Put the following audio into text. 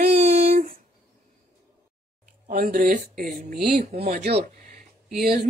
Andrés es mi hijo mayor y es